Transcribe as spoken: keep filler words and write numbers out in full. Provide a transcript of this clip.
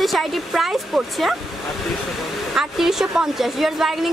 শাড়িটির প্রাইস পড়ছে আটত্রিশশো পঞ্চাশ। বার্গেনিং।